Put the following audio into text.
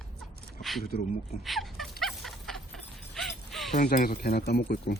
밥도 제대로 못 먹고 촬영장에서 개나 따먹고 있고.